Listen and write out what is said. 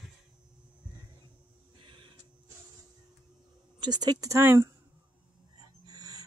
Just take the time.